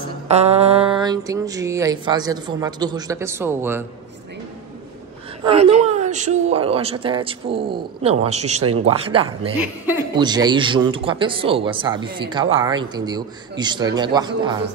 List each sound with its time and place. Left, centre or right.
0.3 s speech: centre
5.4 s speech: centre
9.6 s speech: centre